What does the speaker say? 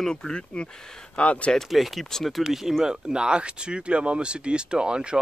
Und Blüten. Zeitgleich gibt es natürlich immer Nachzügler, wenn man sich das da anschaut.